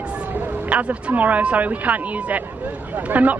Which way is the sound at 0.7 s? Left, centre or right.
Right.